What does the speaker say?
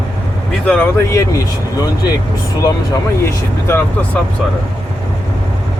Bir tarafı da yemyeşil. Yonca ekmiş, sulamış ama yeşil. Bir tarafta sapsarı.